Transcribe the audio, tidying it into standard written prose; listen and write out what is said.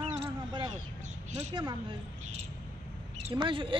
હા હા, બરાબર. મેં કેમ આમ થયું? હિમાંશુ.